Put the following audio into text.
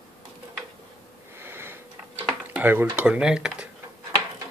I will connect.